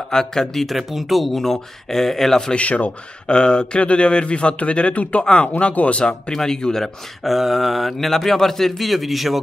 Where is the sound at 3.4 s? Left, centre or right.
Left.